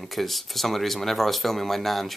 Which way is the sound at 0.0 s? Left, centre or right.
Centre.